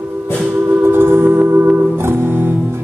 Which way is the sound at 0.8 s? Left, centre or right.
Right.